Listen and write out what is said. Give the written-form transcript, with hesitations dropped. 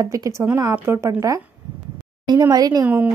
Certificates வந்து நான் upload பண்ணுறேன். இந்த மாதிரி நீங்கள் உங்கள்